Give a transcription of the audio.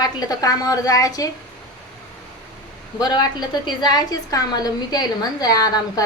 वाटलं तर कामावर जायचे, बरं वाटलं तर ते जायचेच कामाला. मी त्याला म्हण जाय आराम करा.